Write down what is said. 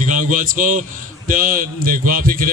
განგვაწყო და გვაფიქრე.